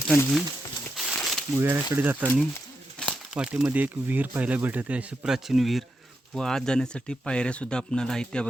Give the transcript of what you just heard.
आणि भुयाराकडे जाताना वाटेमध्ये एक विहीर पाहायला भेटत आहे, अशी प्राचीन विहीर व आत जाण्यासाठी पायऱ्यासुद्धा आपणाला आहेत त्या.